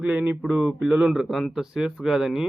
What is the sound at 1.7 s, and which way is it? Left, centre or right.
Speech, centre.